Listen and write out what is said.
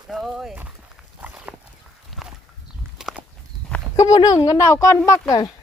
โดย คือบ่หนึ่งกันดาวก้อนบักอ่ะ